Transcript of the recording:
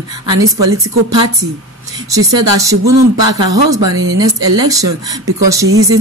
and his political party. She said that she wouldn't back her husband in the next election because she isn't.